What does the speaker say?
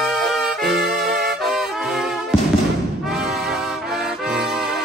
(no speech)